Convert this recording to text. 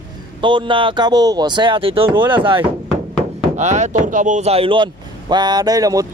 Tôn cabo của xe thì tương đối là dày. Đấy, tôn cabo dày luôn. Và đây là một